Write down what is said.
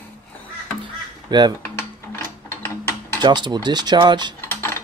We have adjustable discharge.